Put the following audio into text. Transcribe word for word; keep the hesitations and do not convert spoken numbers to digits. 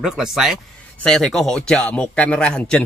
Rất là sáng. Xe thì có hỗ trợ một camera hành trình.